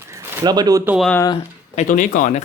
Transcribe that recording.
เรามาดูตัวไอ้ตรงนี้ก่อนนะ